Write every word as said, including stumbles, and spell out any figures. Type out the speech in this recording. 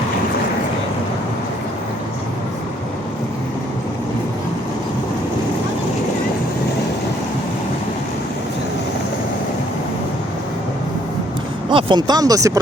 А, фонтан досі.